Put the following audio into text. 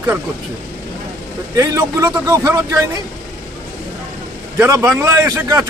করছে। এই লোকগুলো তো কেউ ফেরত যায়নি। যারা বাংলায় এসে কাজ।